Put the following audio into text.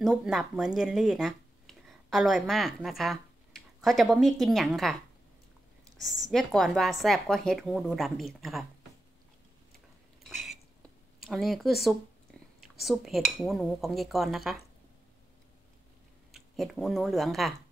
นุบหนับเหมือนเยลลี่นะ อร่อยมากนะคะ เขาจะบ่มีกลิ่นหยังค่ะ ยายกรว่าแซ่บกว่าเห็ดหูหนูดำอีกนะคะ อันนี้คือซุปเห็ดหูหนูของยายกรนะคะ เห็ดหูหนูเหลืองค่ะ